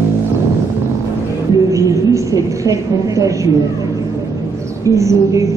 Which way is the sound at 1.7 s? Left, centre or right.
Right.